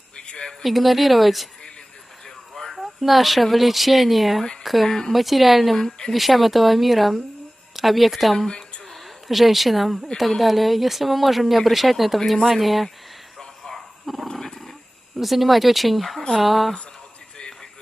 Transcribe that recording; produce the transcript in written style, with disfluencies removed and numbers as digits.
Игнорировать наше влечение к материальным вещам этого мира, объектам, женщинам и так далее. Если мы можем не обращать на это внимания, занимать очень